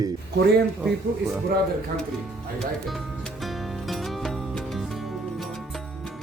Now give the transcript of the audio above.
Korean people is brother country. I like it.